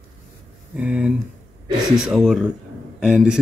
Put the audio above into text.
And this is